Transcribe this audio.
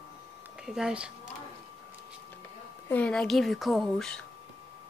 Okay, guys. And I give you co-host.